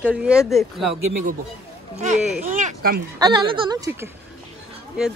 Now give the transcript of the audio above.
और ये देखो, लाओ, give me गोबो। ये कम। अरे रहने दो ना, ठीक है। ये।